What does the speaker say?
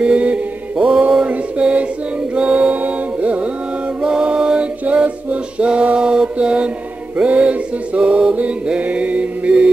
Before his face in dread, the righteous will shout and praise his holy name.